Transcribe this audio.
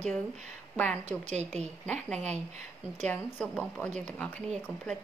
យើងបានជោគជ័យទេណាហ្នឹងហើយ។ អញ្ចឹងសូមបងប្អូនយើងទាំងអស់គ្នាកុំភ្លេច។